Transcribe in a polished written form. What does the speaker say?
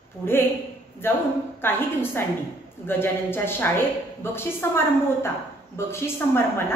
पुढे जाऊन काही दिवसांनी गजाननच्या शाळेत बक्षीस समारंभ होता. बक्षीस समारंभाला.